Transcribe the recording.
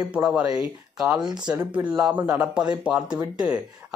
புலவரை காலில் செருப்பில்லாமல் நடப்பதை பார்த்துவிட்டு.